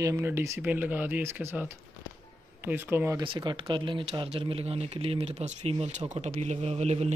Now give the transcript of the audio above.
ये हमने DC pin लगा दी इसके साथ, तो इसको हम आगे से कट कर लेंगे चार्जर में लगाने के लिए। मेरे पास फीमेल सॉकेट अभी अवेलेबल नहीं।